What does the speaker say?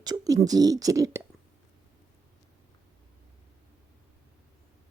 ഇഞ്ചി ഇച്ചിരി ഇട്ട്.